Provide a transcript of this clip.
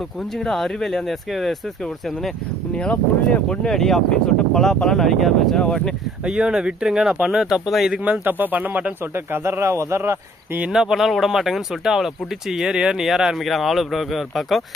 கொஞ்சம் கூட அறிவே இல்லையா அந்த எஸ்எஸ்கே கூட சேர்ந்தோன்னே உன்னையெல்லாம் புள்ளைய பொண்ணு அடி அப்படின்னு சொல்லிட்டு பலா பலான்னு அடிக்க ஆரம்பிச்சேன். உடனே ஐயோ நான் விட்டுருங்க, நான் பண்ணது தப்பு தான், இதுக்கு மேலே தப்பாக பண்ண மாட்டேன்னு சொல்லிட்டு கதறா உதறா, நீ என்ன பண்ணாலும் விட மாட்டேங்கன்னு சொல்லிட்டு அவளை பிடிச்சி ஏறி ஏறுன்னு ஏற ஆரம்பிக்கிறாங்க. அவளை ஒரு பக்கம்.